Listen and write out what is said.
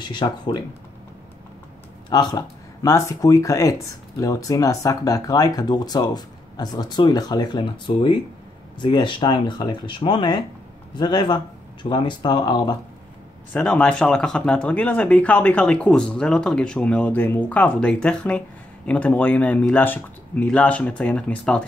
6 כחולים. אחלה. מה הסיכוי כעת להוציא מהשק באקראי כדור צהוב? אז רצוי לחלק למצוי, זה יהיה 2 לחלק ל-8 ורבע. תשובה מספר 4. בסדר? מה אפשר לקחת מהתרגיל הזה? בעיקר ריכוז. זה לא תרגיל שהוא מאוד מורכב, הוא די טכני. אם אתם רואים מילה שמציינת מספר,